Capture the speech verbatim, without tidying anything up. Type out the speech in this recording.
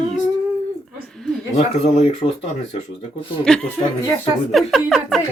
Їсть. Вона Ні, я щас, казала, якщо останеться щось, так ото от останеться. Я щас спокійно це.